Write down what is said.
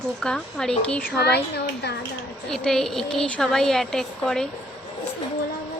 বোকা, আর একেই সবাই অ্যাটাক করে।